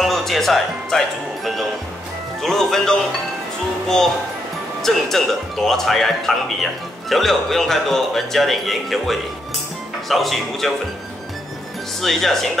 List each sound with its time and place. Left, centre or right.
0.0 s speech: centre
4.8 s speech: centre
12.0 s speech: centre